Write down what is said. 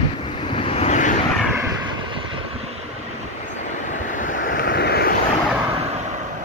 (no speech)